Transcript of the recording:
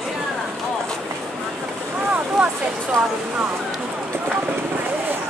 哦，拄仔踅大林吼。